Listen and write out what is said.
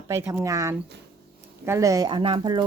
ไปทำงาน ก็เลยเอาน้ำพะโล้